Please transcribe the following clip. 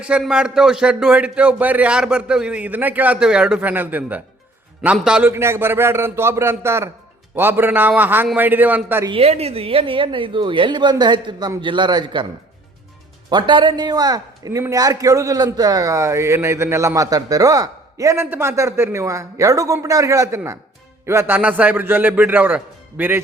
ಮಾಡ್ತೇವೆ, ಶೆಡ್ಡು ಹೊಡಿತೇವೆ, ಬರ್ರಿ ಯಾರು ಬರ್ತೇವೆ, ಇದನ್ನ ಕೇಳತ್ತೇವೆ ಎರಡು ಪ್ಯಾನಲ್ದಿಂದ. ನಮ್ಮ ತಾಲೂಕಿನ್ಯಾಗ ಬರಬೇಡ್ರ ಅಂತ ಒಬ್ರು ಅಂತಾರೆ, ಒಬ್ರು ನಾವು ಹಂಗೆ ಮಾಡಿದೇವು ಅಂತಾರೆ. ಏನಿದು, ಏನು ಏನು ಇದು, ಎಲ್ಲಿ ಬಂದು ಹತ್ತಿತ್ತು ನಮ್ಮ ಜಿಲ್ಲಾ ರಾಜಕಾರಣ? ಒಟ್ಟಾರೆ ನೀವು ನಿಮ್ಮನ್ನ ಯಾರು ಕೇಳುವುದಿಲ್ಲ ಅಂತ ಏನು ಇದನ್ನೆಲ್ಲ ಮಾತಾಡ್ತಾರೋ, ಏನಂತ ಮಾತಾಡ್ತೀರಿ ನೀವು? ಎರಡು ಗುಂಪಿನವ್ರು ಹೇಳತ್ತೀನಿ ನಾನು. ಇವತ್ತು ಅಣ್ಣ ಸಾಹೇಬ್ರ ಜೊಲ್ಲೆ ಬಿಡ್ರಿ, ಅವ್ರು ಬೇರೆ.